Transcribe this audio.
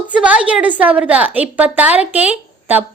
ಉತ್ಸವ 2026ಕ್ಕೆ.